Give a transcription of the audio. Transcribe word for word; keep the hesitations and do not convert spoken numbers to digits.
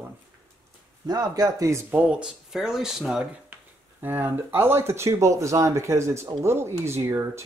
Now I've got these bolts fairly snug, and I like the two bolt design because it's a little easier to